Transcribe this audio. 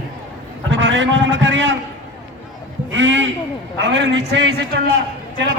അത് പറയുമ്പോൾ നമുക്കറിയാം, ഈ അവർ നിശ്ചയിച്ചിട്ടുള്ള ചില.